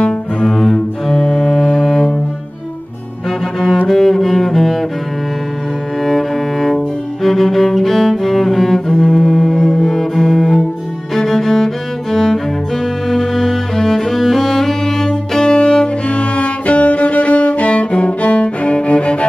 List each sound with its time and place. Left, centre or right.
0.4 s cello: centre
3.3 s cello: centre
6.0 s music: centre
7.2 s cello: centre
11.1 s music: centre; by 19.2 s left